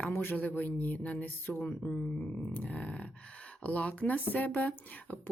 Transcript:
А можливо, й ні, нанесу лак на себе.